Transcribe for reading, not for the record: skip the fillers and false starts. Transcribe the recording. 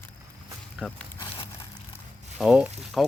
ครับ เขา